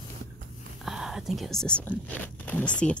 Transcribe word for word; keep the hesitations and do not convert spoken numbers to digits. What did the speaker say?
Uh, I think it was this one. I'm gonna see if